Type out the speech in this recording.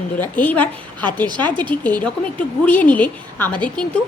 বন্ধুরা, এইবার হাতের সাহায্যে ঠিক এই রকম একটু ঘুরিয়ে নিলেই আমাদের কিন্তু